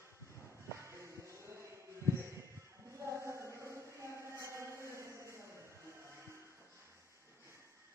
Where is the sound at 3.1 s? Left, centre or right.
Right.